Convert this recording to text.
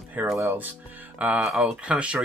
Parallels. I'll kind of show